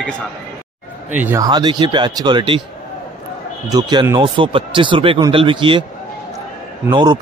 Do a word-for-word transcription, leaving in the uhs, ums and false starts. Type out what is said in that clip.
के साथ। यहाँ देखिए प्याज की क्वालिटी जो कि नौ सौ पच्चीस रुपये क्विंटल बिकी है, नौ रुपये।